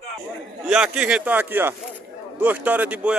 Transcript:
E aqui, gente, tá aqui, ó. Duas histórias de boi.